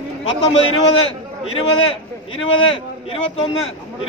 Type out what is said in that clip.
19 20 20 20 21.